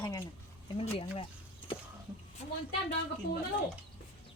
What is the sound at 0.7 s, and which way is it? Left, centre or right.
Speech, left.